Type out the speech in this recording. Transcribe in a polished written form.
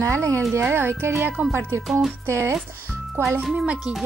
En el día de hoy quería compartir con ustedes cuál es mi maquillaje.